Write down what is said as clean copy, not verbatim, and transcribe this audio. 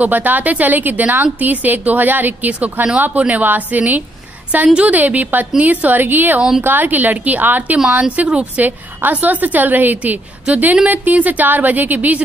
बताते चले कि दिनांक 30/1/2021 को खनवापुर निवासिनी संजू देवी पत्नी स्वर्गीय ओमकार की लड़की आरती मानसिक रूप से अस्वस्थ चल रही थी, जो दिन में 3 से 4 बजे के बीच